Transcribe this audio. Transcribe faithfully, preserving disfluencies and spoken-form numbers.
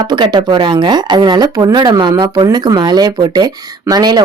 காப்பு கட்ட போறாங்க. அதனால பொண்ணோட மாமா பொண்ணுக்கு மாலையை போட்டு மனையில.